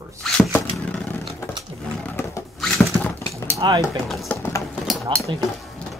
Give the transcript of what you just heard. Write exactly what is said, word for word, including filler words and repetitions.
First. And I bandits. Not thinking.